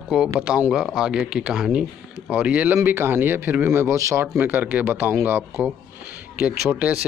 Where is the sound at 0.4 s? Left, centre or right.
Centre.